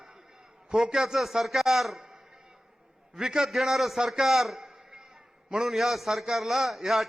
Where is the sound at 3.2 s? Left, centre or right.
Centre.